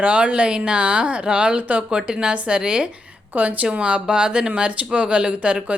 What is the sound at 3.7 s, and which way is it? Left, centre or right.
A woman's voice, right.